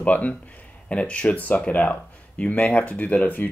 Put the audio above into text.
Button and it should suck it out. You may have to do that a few